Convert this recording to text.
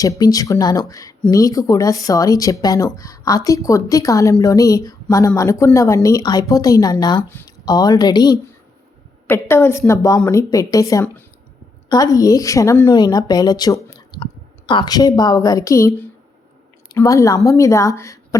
చెప్పించుకున్నాను. నీకు కూడా సారీ చెప్పాను. అతి కొద్ది కాలంలోనే మనం అనుకున్నవన్నీ అయిపోతాయి నాన్న. ఆల్రెడీ పెట్టవలసిన బాంబుని పెట్టేశాం. అది ఏ క్షణంలోనైనా పేలచ్చు. అక్షయ్ బావగారికి వాళ్ళ అమ్మ మీద.